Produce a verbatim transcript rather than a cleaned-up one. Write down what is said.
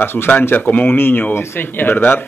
A sus anchas como un niño, Sí, señor. ¿Verdad?